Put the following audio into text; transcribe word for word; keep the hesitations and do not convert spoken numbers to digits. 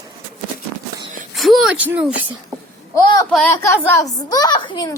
Фу, очнувся. Опа, я казав, здох він.